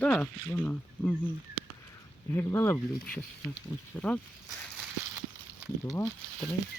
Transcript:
Так, вона. Угу. Гербела блюдчаста. Ось раз, два, три.